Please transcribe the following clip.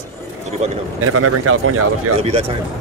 You'll be fucking up. And if I'm ever in California, I'll look you up. It'll be that time.